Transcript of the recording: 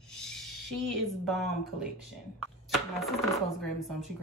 She is Bomb collection. My sister's supposed to grab me some. She